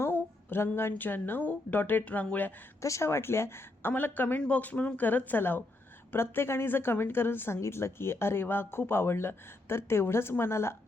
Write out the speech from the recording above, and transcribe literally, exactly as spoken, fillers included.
नऊ रंगांच्या नऊ डॉटेड रांगोळ्या कशा वाटल्या आम्हाला कमेंट बॉक्समधून करत चलाव. प्रत्येकाने जर कमेंट करून सांगितलं की अरे वा, खूप आवडलं, तर तेवढंच मनाला.